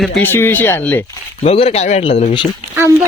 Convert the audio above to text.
पिशवी पिशवी आणले. बघू रे, काय भेटलं तुला पिशवी? आंबा.